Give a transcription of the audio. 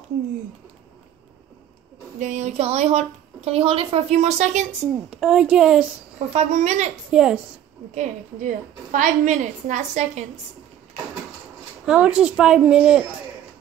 Daniel, can you hold it for a few more seconds? I guess. For 5 more minutes? Yes. Okay, I can do that. 5 minutes, not seconds. How much is 5 minutes?